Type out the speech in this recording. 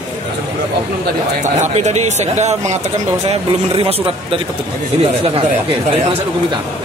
Oknum tadi Pak yang Tapi tadi Sekda mengatakan bahwa saya belum menerima surat dari Petun. Ini silakan. Oke, dari penasihat hukum kita.